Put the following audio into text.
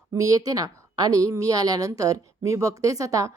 मी येते ना आणि मी आल्यानंतर मी बघतेच आता.